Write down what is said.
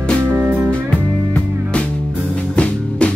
(no speech)